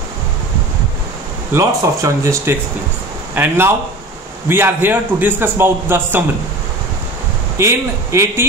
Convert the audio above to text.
Lots of changes takes place. And now we are here to discuss about the summary. In